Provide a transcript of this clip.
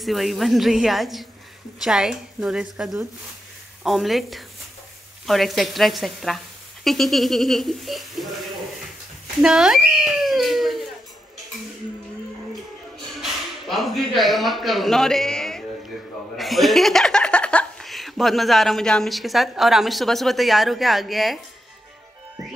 वही बन रही है आज, चाय, नोरेस का दूध, ऑमलेट और एक्सेट्रा एक्सेट्रा। नोरे बहुत मज़ा आ रहा मुझे आमिश के साथ। और आमिश सुबह सुबह तैयार होके आ गया है।